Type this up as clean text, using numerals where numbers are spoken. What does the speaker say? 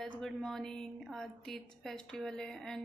Good morning. आज Teej festival है and.